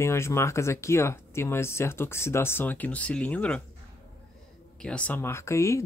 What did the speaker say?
Tem umas marcas aqui, ó. Tem uma certa oxidação aqui no cilindro, ó, que é essa marca aí.